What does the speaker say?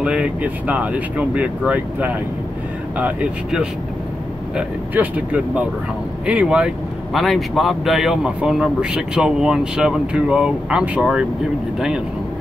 Leg. It's not. It's going to be a great value. It's just a good motorhome. Anyway, my name's Bob Dale. My phone number is 601-720. I'm sorry, I'm giving you Dan's number.